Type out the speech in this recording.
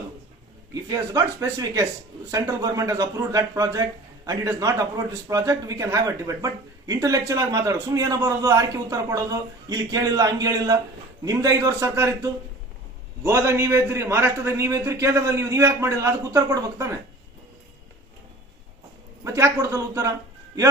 If has got specific, yes, central government has approved that project and it has not approved this project, we can have a debate. But intellectual ಆಗಿ ಮಾತಾಡೋದು. ಸುಮ್ಮನೆ ಏನೋ ಬರೋದು, RK ಉತ್ತರ ಕೊಡೋದು, ಇಲ್ಲಿ ಕೇಳಿಲ್ಲ, ಹಂಗೆ ಹೇಳಿಲ್ಲ. ನಿಮ್ದು 5 ವರ್ಷ ಸರ್ಕಾರ ಇತ್ತು, ಗೋವಾದಾಗ ನೀವೇ ಇದ್ರಿ, ಮಹಾರಾಷ್ಟ್ರದಾಗ ನೀವೇ ಇದ್ರಿ, ಕೇಂದ್ರದಲ್ಲಿ ನೀವು ಯಾಕೆ ಮಾಡಿಲ್ಲ? ಅದಕ್ಕೆ ಉತ್ತರ ಕೊಡ್ಬೇಕು ತಾನೆ. ಮತ್ತೆ ಯಾಕೆ ಕೊಡ್ತಲ್ಲ ಉತ್ತರ?